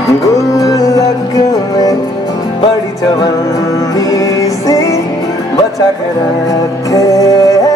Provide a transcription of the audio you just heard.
गुल्लक में बड़ी चवन्नी सी बचा के रखे।